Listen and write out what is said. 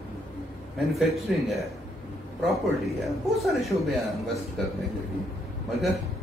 Manufacturing है, property है, बहुत सारे शोबे हैं इन्वेस्ट करने के लिए, मगर।